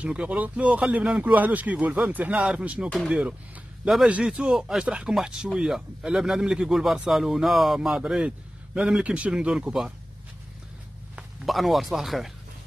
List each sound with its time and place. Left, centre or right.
0.0 s a man's voice: centre
11.4 s a man's voice: centre